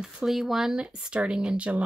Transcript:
Monthly one starting in July.